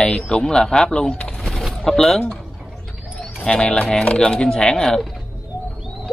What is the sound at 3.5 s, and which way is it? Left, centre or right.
Speech, centre.